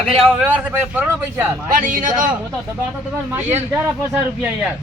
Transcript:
આવો વ્યવહાર છે ભાઈ, પરણો પૈસા. પણ ઈને તો હું તો દબાતો દબાતો માજી લીધા 50 રૂપિયા યાર.